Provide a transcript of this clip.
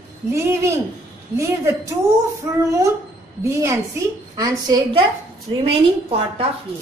Leave the two full moon B and C and shade the remaining part of A.